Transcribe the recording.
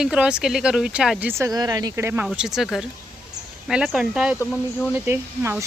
Cross केली का रुईच्या आजीचं घर आणि इकडे मावशीचं घर. मला कंटाळा येतो, मग मी घेऊन येते मावशी.